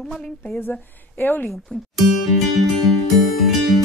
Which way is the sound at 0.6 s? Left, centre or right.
Left.